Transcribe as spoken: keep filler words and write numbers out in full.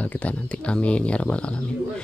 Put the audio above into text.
Kita nanti. Amin ya rabbal alamin.